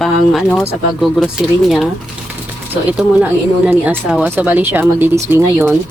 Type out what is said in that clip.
Pang ano, sa pag-grocery niya. So ito muna ang inuna ni asawa. So bali siya ang magdi-display ngayon.